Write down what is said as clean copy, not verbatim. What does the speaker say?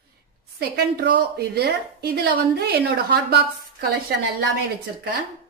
Second row இது. இதுல வந்து என்னோட hot box collection எல்லாமே வச்சிருக்கேன்.